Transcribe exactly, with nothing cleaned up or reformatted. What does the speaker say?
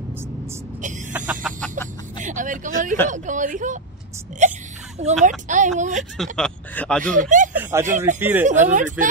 A ver, ¿cómo dijo? ¿Cómo dijo? One more time, one more time. I just, I just repeat it. I just One more repeat.